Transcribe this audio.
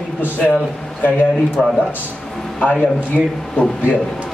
To sell Kyäni products. I am here to build.